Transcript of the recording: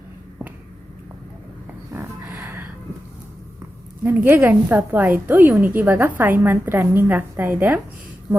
ನನಗೆ ಗಂಡು ಪಾಪು ಆಯಿತು. ಇವನಿಗೆ ಇವಾಗ 5 ಮಂತ್ ರನ್ನಿಂಗ್ ಆಗ್ತಾ ಇದೆ.